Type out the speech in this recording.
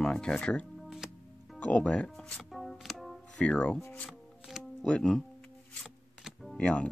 Catcher, Golbat, Fearow, Litten, Young.